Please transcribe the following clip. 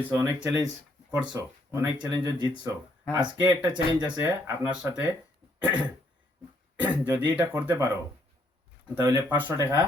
অনেক চ্যালেঞ্জ করছো, অনেক চ্যালেঞ্জ জিতছো। হ্যাঁ। আজকে একটা চ্যালেঞ্জ আছে আপনার সাথে, যদি এটা করতে পারো তাহলে 500 টাকা।